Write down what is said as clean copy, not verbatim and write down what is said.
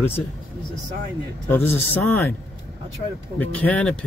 What is it? There's a sign there. Oh, there's a sign. I'll try to pull Micanopy.